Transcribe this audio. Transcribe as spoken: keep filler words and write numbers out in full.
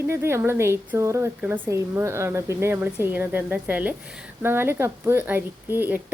പിന്നെ ഇത് നമ്മൾ നെയ്ച്ചോറ് വെക്കണ സെയിം ആണ്. പിന്നെ നമ്മൾ ചെയ്യണത് എന്താ വെച്ചാൽ നാല് കപ്പ് അരിക്ക് എട്ട്.